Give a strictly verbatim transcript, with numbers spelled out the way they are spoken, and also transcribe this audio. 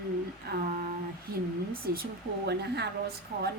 อ่าหินสีชมพูนะคะ rose quartz.